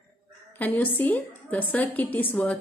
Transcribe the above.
Can you see the circuit is working?